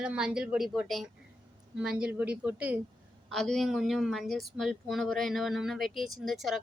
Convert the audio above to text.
மஞ்சள் பொடி போட்டேன். மஞ்சள் பொடி போட்டு அதுவும் கொஞ்சம் மஞ்சள் ஸ்மெல் போன பிறகு என்ன பண்ணோம்னா, வெட்டி வச்சிருந்த.